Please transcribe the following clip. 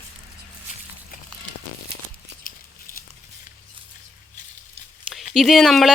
ഇതിന് നമ്മൾ